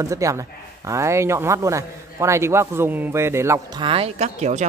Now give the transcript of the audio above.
Rất đẹp này. Đấy, nhọn hoắt luôn này. Con này thì các bác dùng về để lọc thái các kiểu cho.